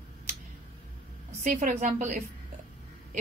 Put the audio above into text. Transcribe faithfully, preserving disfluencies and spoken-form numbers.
Say for example, if